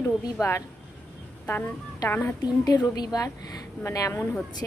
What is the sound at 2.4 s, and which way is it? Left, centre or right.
Speech, left.